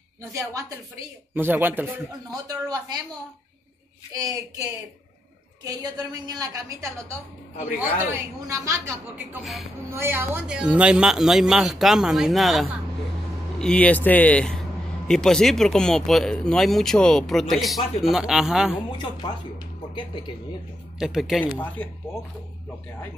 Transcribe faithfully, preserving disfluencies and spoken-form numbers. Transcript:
No se aguanta el frío. No se aguanta el frío. Nosotros lo hacemos eh, que, que ellos duermen en la camita los dos. Nosotros en una hamaca, porque como no hay a dónde. No hay más, no hay más cama ni no hay nada. Cama. Y este, y pues sí, pero como pues, no hay mucho protección. No hay espacio No, ajá. No mucho espacio, porque es pequeñito. Es pequeño. El espacio es poco lo que hay.